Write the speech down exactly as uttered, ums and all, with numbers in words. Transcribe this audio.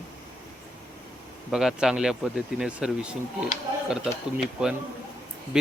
बघा, चांगल्या पद्धतीने सर्व्हिसिंग के करतात. तुम्ही पण.